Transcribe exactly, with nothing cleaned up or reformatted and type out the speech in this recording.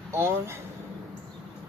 On.